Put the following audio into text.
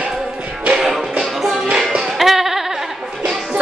I don't know what else to do.